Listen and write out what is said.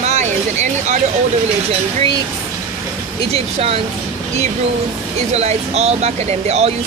Mayans, and any other older religion, Greeks, Egyptians, Hebrews, Israelites, all back of them, they all used.